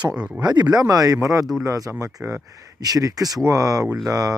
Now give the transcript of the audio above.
اورو. هذه بلا ما يمرض ولا زعما يشري كسوه ولا.